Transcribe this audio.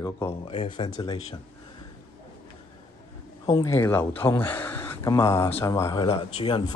嗰個 air ventilation，空氣流通啊，咁啊上埋去啦，主人房。